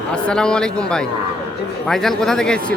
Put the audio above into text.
আসসালামু আলাইকুম ভাই। ভাইজান কোথা থেকে এসেছিলেন?